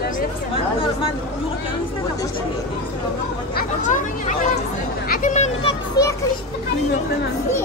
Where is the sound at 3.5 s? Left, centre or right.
Left.